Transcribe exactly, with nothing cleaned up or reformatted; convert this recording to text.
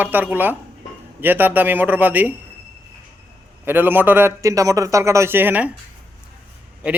তারগুলা যে তার দামি মোটর বাদি। এটা হলো মোটরের তিনটা মোটরের তার কাটা হয়েছে এখানে। এটি।